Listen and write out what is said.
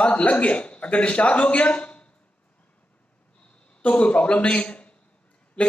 लग गया, अगर डिस्चार्ज हो गया तो कोई प्रॉब्लम नहीं है। लेकिन